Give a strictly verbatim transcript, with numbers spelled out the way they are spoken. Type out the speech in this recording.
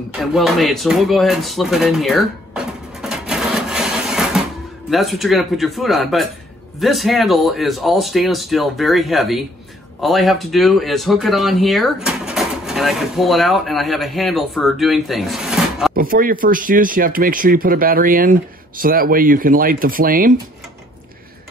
And well made. So we'll go ahead and slip it in here. And that's what you're gonna put your food on. But this handle is all stainless steel, very heavy. All I have to do is hook it on here, and I can pull it out, and I have a handle for doing things. Before your first use, you have to make sure you put a battery in, so that way you can light the flame.